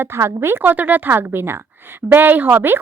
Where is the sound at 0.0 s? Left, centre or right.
Right.